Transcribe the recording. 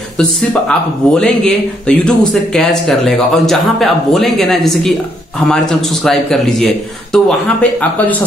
तो सिर्फ आप बोलेंगे तो यूट्यूब उसे कैच कर लेगा। और जहां पे आप बोलेंगे ना, जैसे कि हमारे चैनल को सब्सक्राइब कर लीजिए, तो वहां पे आपका जो